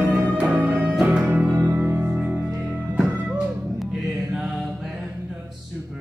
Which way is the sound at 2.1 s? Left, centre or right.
Centre.